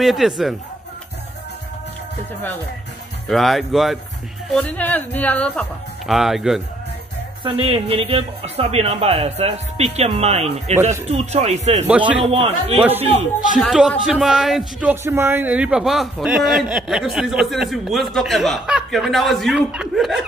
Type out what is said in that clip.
You tasting? Tasting very good. Right, go ahead. Ordinary need a little pepper. Alright, good. Sunny, you need to stop being unbiased. Eh? Speak your mind. It's just two choices. One on one. A or B. She talks your mind. She talks your mind. Any pepper? Mind. Like if Sunny was saying, it's the worst duck ever. Kevin, that was you.